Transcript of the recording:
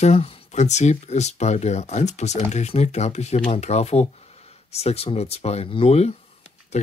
Prinzip ist bei der 1 plus N Technik, da habe ich hier mal ein Trafo 602.0. Da